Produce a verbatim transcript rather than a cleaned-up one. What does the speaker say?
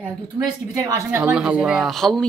Evde oturmayız ki, bir tek akşam yatmaya Allah gidiyoruz eve. Allah. Halının.